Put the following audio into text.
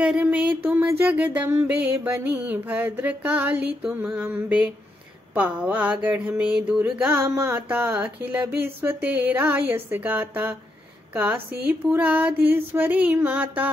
में तुम जगदम्बे, बनी भद्रकाली तुम अम्बे। पावागढ़ में दुर्गा माता, अखिल विश्व तेरा यश गाता। काशीपुराधीश्वरी माता,